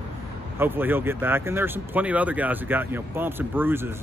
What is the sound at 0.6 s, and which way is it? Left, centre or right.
A man's voice, centre.